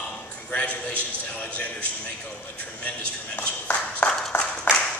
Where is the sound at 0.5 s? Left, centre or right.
Centre.